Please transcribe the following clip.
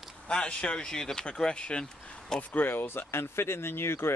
That shows you the progression of grills, and fitting the new grill.